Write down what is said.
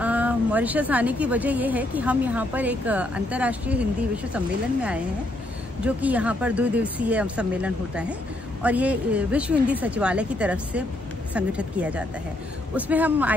Mauritius आने की वजह यह है कि हम यहाँ पर एक अंतर्राष्ट्रीय हिंदी विश्व सम्मेलन में आए हैं, जो कि यहाँ पर 2 दिवसीय सम्मेलन होता है और ये विश्व हिंदी सचिवालय की तरफ से संगठित किया जाता है। उसमें हम।